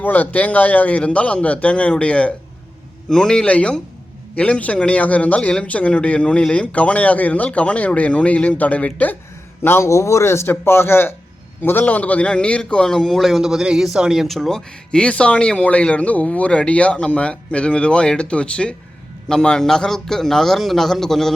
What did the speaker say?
போல் தேங்காயாக இருந்தால் அந்த தேங்காயினுடைய நுனியிலையும், எலுமிச்சங்கனியாக இருந்தால் எலுமிச்சங்கனியுடைய நுனியிலையும், கவனையாக இருந்தால் கவனையுடைய நுனியிலையும் தடவிட்டு நாம் ஒவ்வொரு ஸ்டெப்பாக முதல்ல வந்து பார்த்திங்கன்னா நீருக்கு மூளை வந்து பார்த்திங்கன்னா ஈசானியம் சொல்லுவோம். ஈசானிய மூலையிலிருந்து ஒவ்வொரு அடியாக நம்ம மெது மெதுவாக எடுத்து வச்சு நம்ம நகர்ந்து நகர்ந்து கொஞ்சம்.